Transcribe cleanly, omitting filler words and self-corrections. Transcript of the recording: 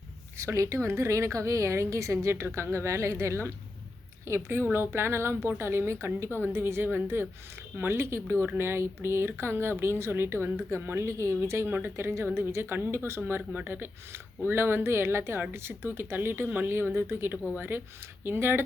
சொல்லிட்டு வந்து ரேணுகாவே இறங்கி செஞ்சிட்ருக்காங்க வேலை இதெல்லாம். எப்படியும் இவ்வளோ பிளானெல்லாம் போட்டாலையுமே கண்டிப்பாக வந்து விஜய் வந்து மல்லிக்கு இப்படி ஒரு இப்படி இருக்காங்க அப்படின்னு சொல்லிட்டு வந்து மல்லிக்கு விஜய் மட்டும் தெரிஞ்ச வந்து விஜய் கண்டிப்பாக சும்மா இருக்க மாட்டார். உள்ளே வந்து எல்லாத்தையும் அடித்து தூக்கி தள்ளிட்டு மல்லியை வந்து தூக்கிட்டு போவார். இந்த இடத்துல.